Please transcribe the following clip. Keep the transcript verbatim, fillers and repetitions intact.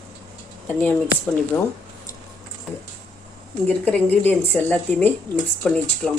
தனியாக மிக்ஸ் பண்ணிப்போம். இங்கே இருக்கிற இன்க்ரீடியன்ட்ஸ் எல்லாத்தையுமே மிக்ஸ் பண்ணி வச்சுக்கலாம்.